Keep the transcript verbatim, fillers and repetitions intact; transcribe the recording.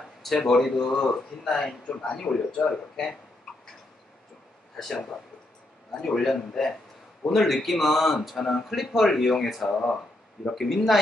제 머리도 뒷라인 좀 많이 올렸죠? 이렇게 좀 다시 한번 많이 올렸는데 오늘 느낌은 저는 클리퍼를 이용해서 이렇게 윗라인.